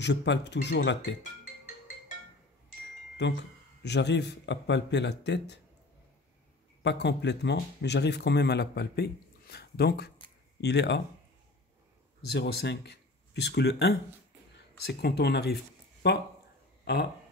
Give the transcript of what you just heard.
Je palpe toujours la tête. Donc, j'arrive à palper la tête, pas complètement, mais j'arrive quand même à la palper. Donc, il est à 0,5, puisque le 1, c'est quand on n'arrive pas à